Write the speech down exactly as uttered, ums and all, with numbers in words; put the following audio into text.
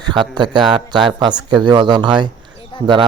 সাত থেকে আট, চার পাঁচ কেজি ওজন হয়। যারা।